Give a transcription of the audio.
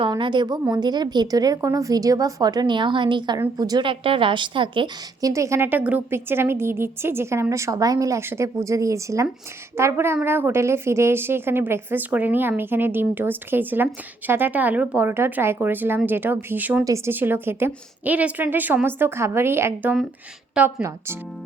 রওনা দেব। মন্দিরের ভেতরের কোনো ভিডিও বা ফটো নেওয়া হয়নি, কারণ পুজোর একটা রাশ থাকে। কিন্তু এখানে একটা গ্রুপ পিকচার আমি দিয়ে দিচ্ছি, যেখানে আমরা সবাই মিলে একসাথে পুজো দিয়েছিলাম। তারপরে আমরা হোটেলে ফিরে এসে এখানে ব্রেকফাস্ট করে নিই। আমি এখানে ডিম টোস্ট খেয়েছিলাম, সাথে একটা আলুর পরোটাও ট্রাই করেছিলাম, যেটাও ভীষণ টেস্টি ছিল খেতে। এই রেস্টুরেন্টের সমস্ত খাবারই একদম টপ নচ।